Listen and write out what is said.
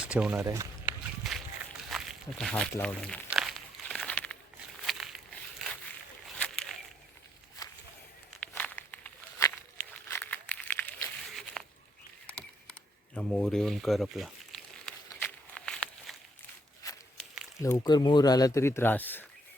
ठेवणार आहे. आता हात लावणार नाही. हा मोर येऊन करपला. लवकर मोर आला तरी त्रास.